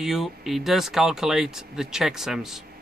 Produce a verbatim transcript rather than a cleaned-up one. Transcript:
U, it does calculate the checksums.